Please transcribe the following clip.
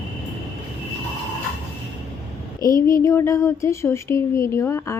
এই ভিডিওটা হচ্ছে ষষ্ঠীর ভিডিও। আর